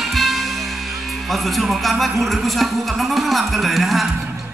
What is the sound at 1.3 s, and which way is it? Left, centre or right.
Speech, centre.